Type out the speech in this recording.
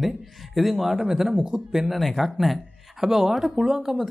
ඉතින් ඔයාට මෙතන මුකුත් පෙන්වන එකක් නෑ. හැබැයි ඔයාට පුළුවන්කම